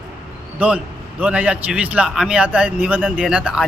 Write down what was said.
2/2024ला आम्ही आता निवेदन देण्यात आले.